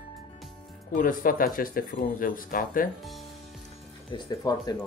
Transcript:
Curăț toate aceste frunze uscate. Este foarte normal.